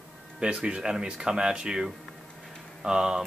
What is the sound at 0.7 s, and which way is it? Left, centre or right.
Speech, centre.